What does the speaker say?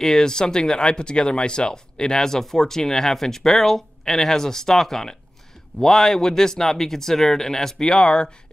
is something that I put together myself. It has a 14.5 inch barrel and it has a stock on it. Why would this not be considered an SBR?